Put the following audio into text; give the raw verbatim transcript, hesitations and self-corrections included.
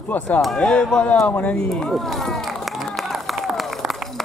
Toi ça, et voilà mon ami.